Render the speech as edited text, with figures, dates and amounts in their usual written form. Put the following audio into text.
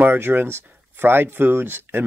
Margarines, fried foods, and